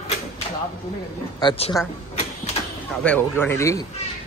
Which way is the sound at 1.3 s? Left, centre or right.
Centre.